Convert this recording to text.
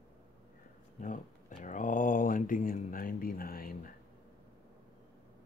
No, they're all ending in 99.